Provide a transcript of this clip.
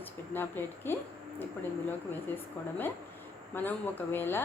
పెట్టిన ప్లేట్కి ఇప్పుడు ఇందులోకి వేసేసుకోవడమే. మనం ఒకవేళ.